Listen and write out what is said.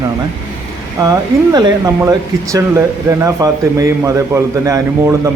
ആണ്. ഇന്നലെ നമ്മൾ കിച്ചണിൽ രന ഫാത്തിമയും അതേപോലെ തന്നെ അനുമോളും തമ്മിൽ.